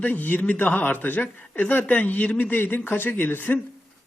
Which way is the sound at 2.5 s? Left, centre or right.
Left.